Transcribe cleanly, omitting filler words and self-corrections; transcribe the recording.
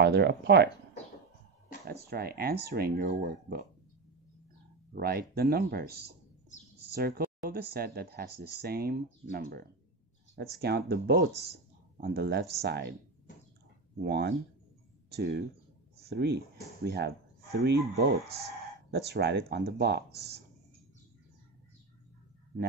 Farther apart. Let's try answering your workbook. Write the numbers. Circle the set that has the same number. Let's count the boats on the left side. 1, 2, 3. We have 3 boats. Let's write it on the box.